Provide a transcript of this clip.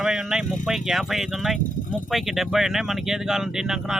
60 ఉన్నాయి, 30కి 55 ఉన్నాయి, 30కి 70 ఉన్నాయి. మనకి ఏది కావాలంటే.